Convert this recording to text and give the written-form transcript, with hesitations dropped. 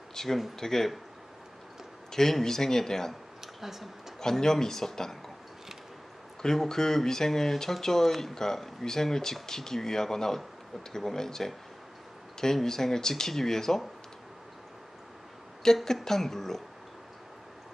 지금 되게 개인 위생에 대한 맞아, 맞아. 관념이 있었다는 거. 그리고 그 위생을 철저히, 그러니까 위생을 지키기 위하거나 어떻게 보면 이제 개인 위생을 지키기 위해서 깨끗한 물로.